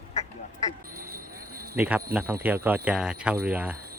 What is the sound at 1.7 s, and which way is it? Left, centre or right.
Speech, centre.